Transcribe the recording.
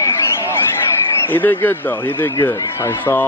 He did good though. He did good. I saw